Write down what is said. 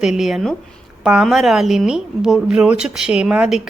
తెలియను పామరాలిని బ్రోచు క్షేమాధికారి.